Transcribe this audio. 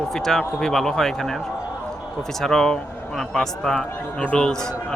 কফিটা খুবই ভালো হয় এখানের। কফি ছাড়াও পাস্তা, নুডলস।